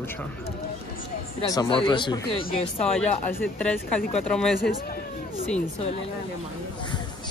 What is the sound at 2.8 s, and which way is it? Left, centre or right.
Speech, centre.